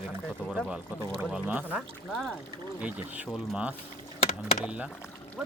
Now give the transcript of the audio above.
দেখেন কত বড় বল, কত বড় বল মাছ। এই যে শোল মাছ, আলহামদুলিল্লাহ।